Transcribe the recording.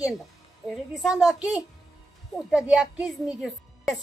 Tienda. Y revisando aquí, usted de aquí es medio.